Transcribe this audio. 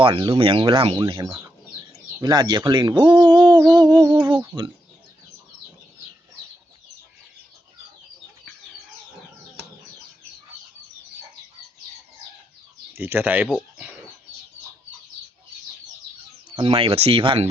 อนหรือมันหยัง เวลาหมุนเห็นบ่ เวลาเหยียบคันเร่ง วู้ วู้ วู้ วู้ วู้ ขึ้น ที่จะไถบุ มันใหม่บัด 4,000